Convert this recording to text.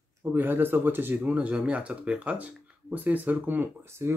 وبهذا سوف تجدون جميع التطبيقات، وسيسهل.